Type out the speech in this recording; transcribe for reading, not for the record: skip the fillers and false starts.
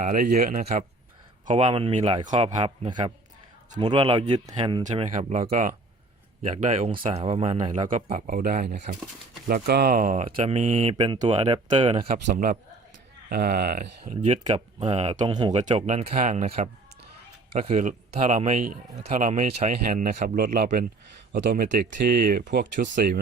ได้เยอะนะครับ เพราะว่ามันมีหลายข้อพับนะครับ สมมุติว่าเรายึดแฮนด์ใช่ไหมครับ เราก็ อยากได้องศาประมาณไหนเราก็ปรับเอาได้นะครับ แล้วก็จะมีเป็นตัวอะแดปเตอร์นะครับสำหรับ ยึดกับตรงหูกระจกด้านข้างนะครับ ก็คือถ้าเราไม่ใช้แฮนด์นะครับรถเราเป็น automatic ที่พวกชุดสี